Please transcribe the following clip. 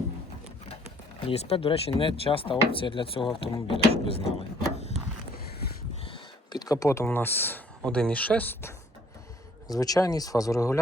ESP, до речі, не часта опція для цього автомобіля, щоб ви знали. Під капотом у нас 1,6, звичайний з фазорегулятором.